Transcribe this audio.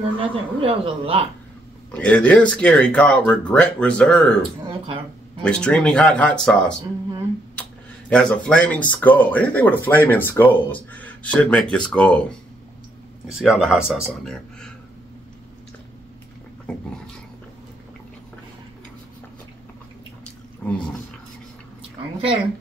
Or nothing. Ooh, that was a lot. It is scary. Called Regret Reserve. Okay. Extremely hot hot sauce. It has a flaming skull. Anything with a flaming skulls should make your skull. You see all the hot sauce on there. Okay.